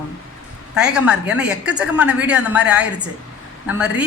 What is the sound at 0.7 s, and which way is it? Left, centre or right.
A woman's voice, centre.